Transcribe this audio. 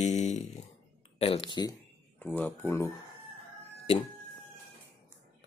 LG 20 in.